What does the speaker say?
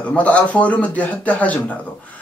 ما تعرف والو، ما دير حتى حاجة من هذا.